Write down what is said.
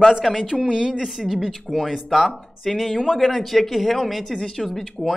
Basicamente um índice de bitcoins, tá? Sem nenhuma garantia que realmente existem os bitcoins.